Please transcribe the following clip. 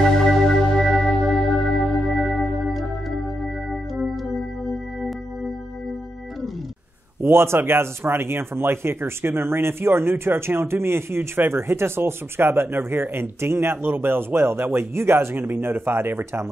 What's up, guys? It's Brian again from Lake Hickory Scuba Marina. If you are new to our channel, do me a huge favor. Hit this little subscribe button over here and ding that little bell as well. That way you guys are going to be notified every time